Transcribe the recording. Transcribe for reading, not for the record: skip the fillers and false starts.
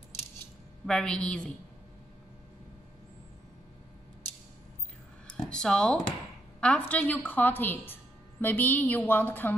Very easy. So after you cut it, maybe you want to